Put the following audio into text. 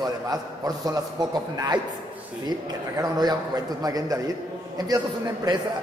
Además, por eso son las Fuck Up Nights, ¿sí? Que trajeron hoy a Juventud Maguen David. Empiezas una empresa.